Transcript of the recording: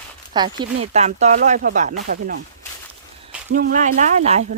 ค่ะคลิปนี้ตามต่อร้อยพระบาทเนาะค่ะพี่น้อง ยุงไล่หลายหลายพี่